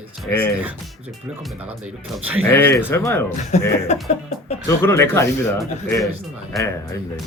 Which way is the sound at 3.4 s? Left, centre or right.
Left.